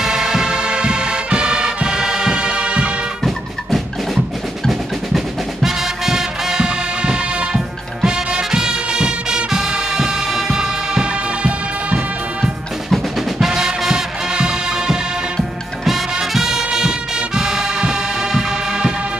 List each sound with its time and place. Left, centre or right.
0.0 s music: centre
3.3 s music: centre
12.9 s music: centre
15.3 s music: centre